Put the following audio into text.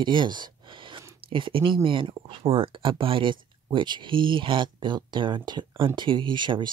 It is. If any man's work abideth which he hath built thereunto, he shall